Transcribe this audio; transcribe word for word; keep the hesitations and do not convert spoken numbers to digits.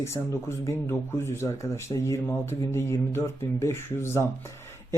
seksen dokuz bin dokuz yüz arkadaşlar. yirmi altı günde yirmi dört bin beş yüz zam.